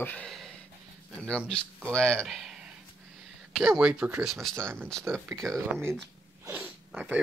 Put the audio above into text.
And I'm just glad. Can't wait for Christmas time and stuff because, I mean, it's my favorite.